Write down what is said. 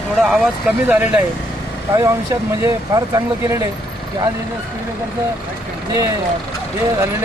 थोडा आवाज कमी झालेला आहे काही अंशात, म्हणजे फार चांगलं केलेलं आहे की आज हे जे स्पीड ब्रेकरचं जे हे झालेलं.